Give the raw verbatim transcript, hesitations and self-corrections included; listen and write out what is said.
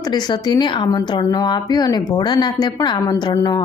સતીને આમંત્રણ ન આપ્યું અને ભોળાનાથને પણ આમંત્રણ ન.